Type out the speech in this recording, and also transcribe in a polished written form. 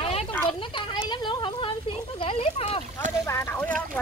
Con Quỳnh nó ca hay lắm luôn, không hôm xiên có gửi clip không? Thôi đi bà nội không?